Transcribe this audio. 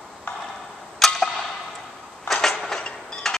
(no speech)